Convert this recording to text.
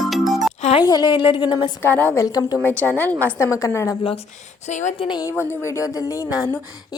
Hi, hello, ಎಲ್ಲರಿಗೂ ನಮಸ್ಕಾರ. Welcome to my channel Masthamma Kannada vlogs. So ಇವತ್ತಿನ ಈ ಒಂದು ವಿಡಿಯೋದಲ್ಲಿ ನಾನು